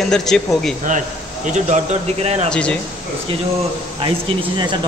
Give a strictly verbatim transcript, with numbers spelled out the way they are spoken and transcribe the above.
अंदर चिप होगी। हाँ, ये जो डॉट डॉट दिख रहा है ना आपको, जी जी। उसके जो आइस के नीचे से ऐसा।